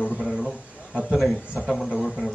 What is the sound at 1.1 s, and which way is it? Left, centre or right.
Speech, centre.